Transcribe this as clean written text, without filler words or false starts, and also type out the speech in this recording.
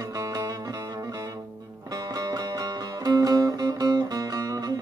(no speech)